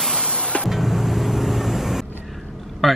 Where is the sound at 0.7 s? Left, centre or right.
Centre.